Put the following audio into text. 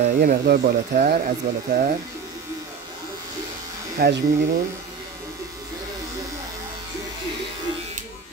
یه مقدار بالاتر، از بالاتر حجم می‌گیریم.